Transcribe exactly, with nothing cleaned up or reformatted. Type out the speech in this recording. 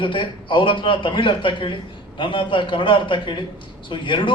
ಜೊತೆ ಅವ್ರ ಹತ್ರ ತಮಿಳ್ ಅರ್ಥ ಕೇಳಿ, ನನ್ನ ಹತ್ರ ಕನ್ನಡ ಅರ್ಥ ಕೇಳಿ. ಸೊ ಎರಡೂ.